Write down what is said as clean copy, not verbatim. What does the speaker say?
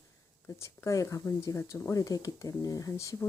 그 치과에 가본 지가 좀 오래됐기 때문에 한 15.